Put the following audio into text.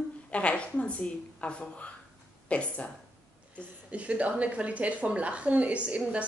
Erreicht man sie einfach besser. Ich finde auch eine Qualität vom Lachen ist eben, dass